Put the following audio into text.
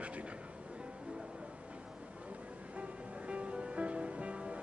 Beschäftigen.